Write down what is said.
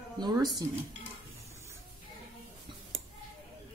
No ursinho.